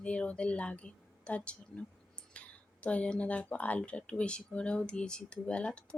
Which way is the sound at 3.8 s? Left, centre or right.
Centre.